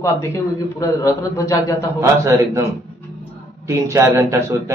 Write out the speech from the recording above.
आप देखे होंगे कि पूरा रात रात भर जाग जाता होगा। हाँ सर, एकदम 3-4 घंटा सोते।